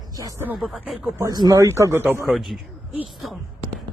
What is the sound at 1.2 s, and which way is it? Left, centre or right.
Speech, right.